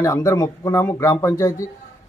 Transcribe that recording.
అందరం ఒప్పుకున్నాము. గ్రామ పంచాయతీ.